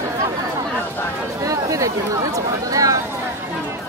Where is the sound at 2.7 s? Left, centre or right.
Right.